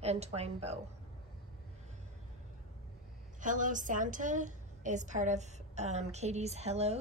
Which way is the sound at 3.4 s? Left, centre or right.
Right.